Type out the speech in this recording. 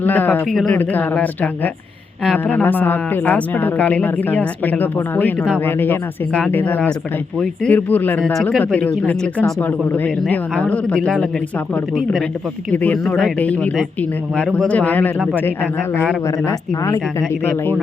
இந்த பப்பிகளும் வந்து நல்லா இருக்காங்க. அப்புறம் நம்ம ஹாஸ்பிட்டல் காலையில் கிரி ஹாஸ்பிட்டல் எங்கே போனாலும் போயிட்டு தான் வேலையை நான் செஞ்சுக்கிட்டே தான் ஹாஸ்பிட்டல் போயிட்டு திருப்பூரில் இருந்தாலும் சிக்கன் பறிக்கு நான் சிக்கன் சாப்பாடு கொண்டு போயிருந்தேன். அவனுக்கு தில்லாலங்கடிக்கு சாப்பாடு கொடுத்துட்டு இந்த ரெண்டு பப்பிக்கு இது என்னோட டெய்லி ரொட்டீன். வரும்போது வேலை எல்லாம் பண்ணிட்டாங்க. காரை வரல. நாளைக்கு கண்டிப்பாக லைவ்.